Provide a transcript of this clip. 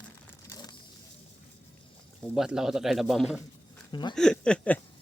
उभात लावता काय डबा मग? मग?